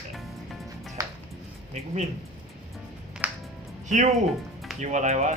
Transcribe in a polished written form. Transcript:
แท็ก เมกุมิน ฮิวฮิวอะไรวะ